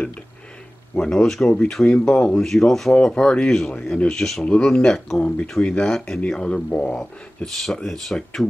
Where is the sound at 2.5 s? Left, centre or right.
Centre.